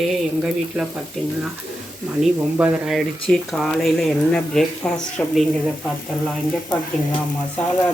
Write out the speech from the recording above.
எங்கள் வீட்டில் பார்த்தீங்கன்னா மணி 9:30 ஆயிடுச்சு. காலையில் என்ன பிரேக்ஃபாஸ்ட் அப்படிங்கிறத பார்த்துடலாம். இங்கே பார்த்தீங்கன்னா மசாலா.